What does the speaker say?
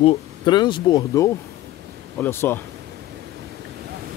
Transbordou, olha só.